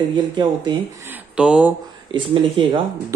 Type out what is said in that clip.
क्या होते हैं, तो इसमें लिखिएगा।